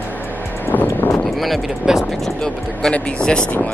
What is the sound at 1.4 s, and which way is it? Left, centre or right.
Speech, centre.